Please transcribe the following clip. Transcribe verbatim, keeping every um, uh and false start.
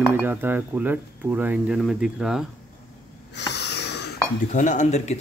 में जाता है कूलेंट, पूरा इंजन में दिख रहा। दिखाना अंदर।